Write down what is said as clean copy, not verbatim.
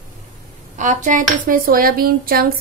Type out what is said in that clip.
आप चाहें तो इसमें सोयाबीन चंक्स